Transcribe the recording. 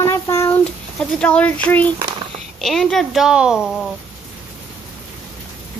I found at the Dollar Tree, and a doll.